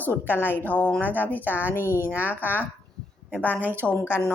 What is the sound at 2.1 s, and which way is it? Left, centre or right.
Speech, right.